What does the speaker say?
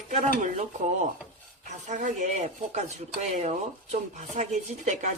깨가람을 넣고 바삭하게 볶아줄 거예요. 좀 바삭해질 때까지.